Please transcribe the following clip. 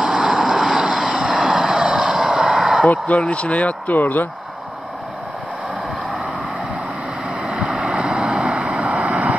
Otların içine yattı orada.